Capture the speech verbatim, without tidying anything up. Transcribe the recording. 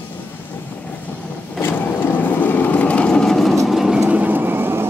(no speech)